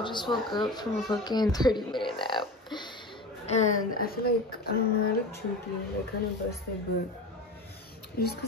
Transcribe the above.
I just woke up from a fucking 30-minute nap. And I feel like, I don't know, I look chunky, like kind of busted, but just because.